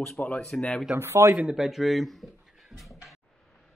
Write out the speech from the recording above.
Spotlights in there. We've done 5 in the bedroom.